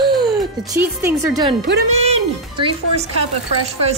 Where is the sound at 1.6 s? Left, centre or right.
Centre.